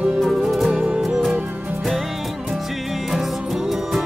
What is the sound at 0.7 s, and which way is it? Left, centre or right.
Music, centre.